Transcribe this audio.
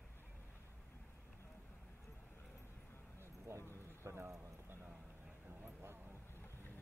Panard, panard.